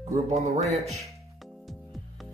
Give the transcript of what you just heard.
Grew up on the ranch.